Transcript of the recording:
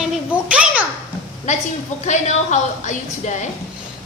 Name is Volcano. Nice to meet you, Volcano. How are you today?